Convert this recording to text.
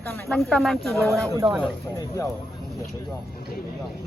มันประมาณกี่โลนะอุดร